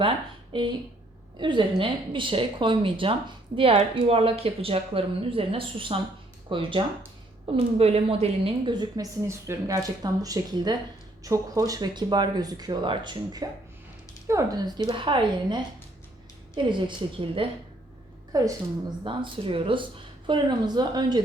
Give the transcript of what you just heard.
Ben üzerine bir şey koymayacağım. Diğer yuvarlak yapacaklarımın üzerine susam koyacağım. Bunun böyle modelinin gözükmesini istiyorum. Gerçekten bu şekilde çok hoş ve kibar gözüküyorlar çünkü. Gördüğünüz gibi her yerine gelecek şekilde karışımımızdan sürüyoruz. Fırınımızı önce